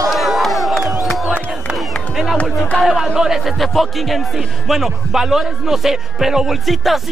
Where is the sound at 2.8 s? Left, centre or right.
Centre.